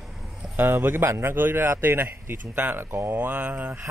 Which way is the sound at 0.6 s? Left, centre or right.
Right.